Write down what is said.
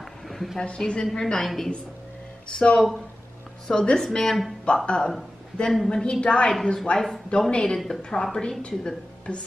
Because she's in her 90s. So this man, then when he died, his wife donated the property to the